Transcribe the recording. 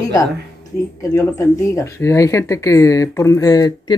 ¿Verdad? Sí, que Dios los bendiga. Sí, hay gente que tiene.